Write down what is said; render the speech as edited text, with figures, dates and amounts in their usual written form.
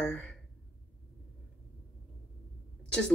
Just